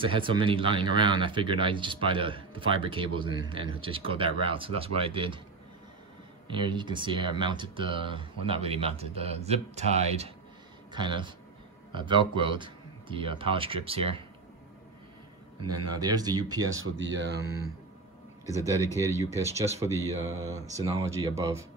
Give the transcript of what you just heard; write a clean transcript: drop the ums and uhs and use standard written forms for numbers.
I had so many lying around, I figured I'd just buy the fiber cables and just go that route. So that's what I did. Here you can see I mounted the, well, not really mounted, the zip tied kind of Velcroed the power strips here. And then there's the UPS for the, is a dedicated UPS just for the Synology above.